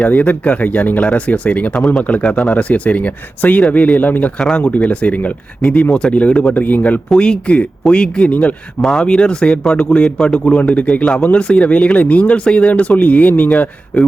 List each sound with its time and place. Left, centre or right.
0.0 s speech: left
7.1 s speech: centre
8.8 s speech: centre; by 13.7 s left